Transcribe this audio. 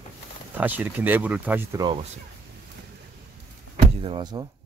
다시 이렇게 내부를 다시 들어와 봤어요. 다시 들어와서.